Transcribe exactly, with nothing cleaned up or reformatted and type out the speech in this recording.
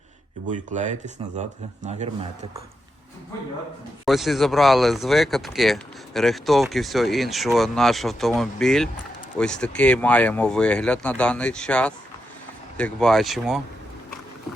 І будуть клеїтись назад на герметик. Ось і забрали з викатки, рихтовки, всього іншого наш автомобіль. Ось такий маємо вигляд на даний час, як бачимо.